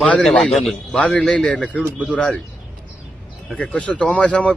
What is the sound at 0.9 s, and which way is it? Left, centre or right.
Speech, centre.